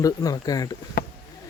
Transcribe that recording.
നടക്കാനായിട്ട്.